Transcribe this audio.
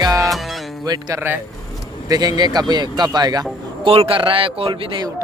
Wait कर रहा है, देखेंगे कब कब आएगा। कॉल कर रहा है, कॉल भी नहीं उठा।